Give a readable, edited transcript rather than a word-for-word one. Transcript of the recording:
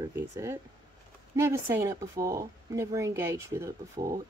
A visit. Never seen it before, never engaged with it before.